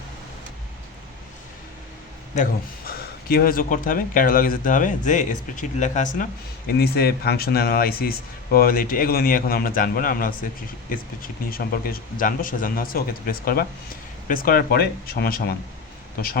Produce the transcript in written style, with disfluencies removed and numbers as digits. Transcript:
দেখো কীভাবে যোগ করতে হবে, ক্যাটালগে যেতে হবে, যে স্প্রেডশিট লেখা আছে না, এর নিচে function analysis, probability, এগুলো নিয়ে এখন আমরা জানবো না, আমরা হচ্ছে স্প্রেডশিট নিয়ে সম্পর্কে জানবো। সেজন্য হচ্ছে ওকে প্রেস করবা। প্রেস করার পরে সমান সমান, তো।